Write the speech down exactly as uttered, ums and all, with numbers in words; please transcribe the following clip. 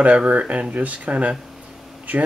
Whatever, and just kinda